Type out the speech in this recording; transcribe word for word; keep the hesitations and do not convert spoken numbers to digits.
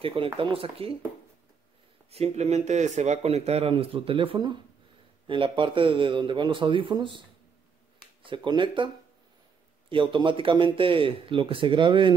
Que conectamos aquí simplemente se va a conectar a nuestro teléfono. En la parte de donde van los audífonos se conecta y automáticamente lo que se grabe en